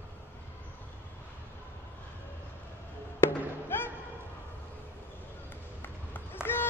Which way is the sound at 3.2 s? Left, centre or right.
Left.